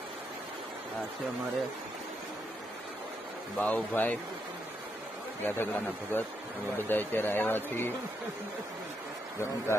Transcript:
આ છે અમારે બાઉભાઈ ગાધકડાના ભગત. અમે બધા અત્યારે આવ્યા છીએ ગંગા.